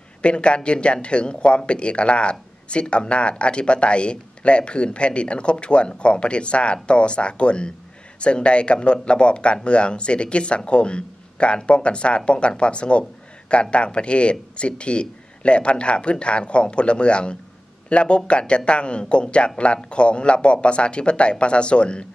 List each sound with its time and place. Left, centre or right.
0.2 s speech: left